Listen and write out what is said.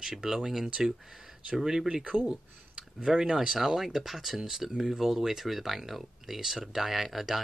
Actually blowing into. So really, really cool. Very nice, and I like the patterns that move all the way through the banknote, these sort of diamonds.